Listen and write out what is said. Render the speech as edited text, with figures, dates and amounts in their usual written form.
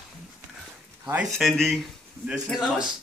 Hi, Cindy. This is Hello.